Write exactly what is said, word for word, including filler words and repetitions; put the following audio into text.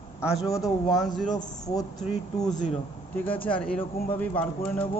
আসবে কত one zero four three two zero ঠিক আছে আর এরকমভাবেই বার করে নেব।